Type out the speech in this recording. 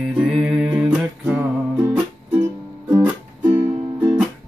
In a car.